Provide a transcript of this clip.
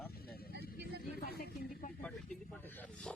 కింది పట్ట సార్.